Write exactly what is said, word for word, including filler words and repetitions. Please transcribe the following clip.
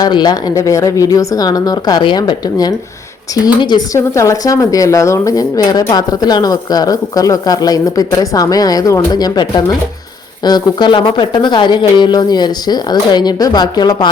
എന്റെ വേറെ വീഡിയോസ് കാണുന്നവർക്ക് അറിയാൻ പറ്റും. ഞാൻ ചീനി ജസ്റ്റ് ഒന്ന് തിളച്ചാൽ മതിയല്ലോ, അതുകൊണ്ട് ഞാൻ വേറെ പാത്രത്തിലാണ് വെക്കാറ്, കുക്കറിൽ വെക്കാറില്ല. ഇന്നിപ്പോൾ ഇത്രയും സമയമായതുകൊണ്ട് ഞാൻ പെട്ടെന്ന് കുക്കറിലാകുമ്പോൾ പെട്ടെന്ന് കാര്യം കഴിയുമല്ലോ എന്ന് വിചാരിച്ച് അത് കഴിഞ്ഞിട്ട് ബാക്കിയുള്ള.